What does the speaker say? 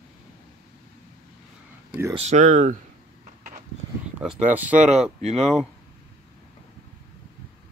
Yes, sir. That's that setup, you know.